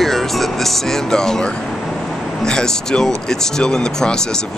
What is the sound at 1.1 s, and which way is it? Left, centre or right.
Speech, centre.